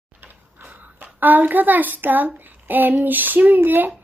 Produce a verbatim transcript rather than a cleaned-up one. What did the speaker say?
Arkadaşlar, em, şimdi.